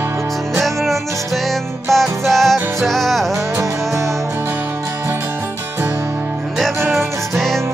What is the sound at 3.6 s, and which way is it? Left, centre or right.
Music, right.